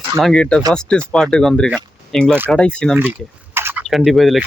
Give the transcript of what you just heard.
நாங்கள் கிட்ட ஃபஸ்ட்டு ஸ்பாட்டுக்கு வந்திருக்கேன். எங்களை கடைசி நம்பிக்கை கண்டிப்பாக இதில்.